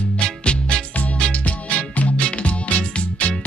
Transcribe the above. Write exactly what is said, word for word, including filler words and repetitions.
(no speech)